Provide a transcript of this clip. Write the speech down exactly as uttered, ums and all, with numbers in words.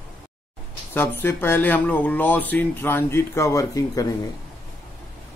सबसे पहले हम लोग loss in transit का वर्किंग करेंगे।